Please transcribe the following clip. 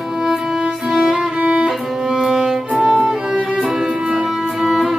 (no speech)